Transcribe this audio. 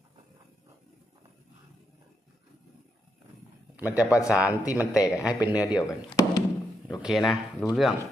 มันจะประสานที่มันแตกให้เป็นเนื้อเดียวกัน โอเคนะ รู้เรื่อง